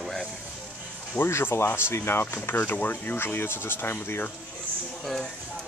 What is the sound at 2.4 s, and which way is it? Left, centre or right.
Speech, left.